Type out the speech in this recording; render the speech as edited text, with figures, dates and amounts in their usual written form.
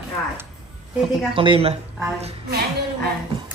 Rồi. Đi đi con. Con đi mẹ. Mẹ đi luôn.